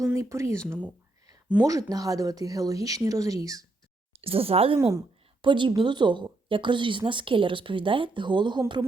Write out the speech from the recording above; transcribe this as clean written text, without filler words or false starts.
По-різному, можуть нагадувати геологічний розріз. За задумом, подібно до того, як розрізана скеля розповідає геологам про.